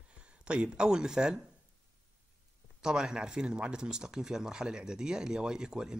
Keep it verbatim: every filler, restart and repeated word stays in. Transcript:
طيب، أول مثال، طبعا إحنا عارفين ان معادلة المستقيم في المرحلة الإعدادية اللي هي y equal.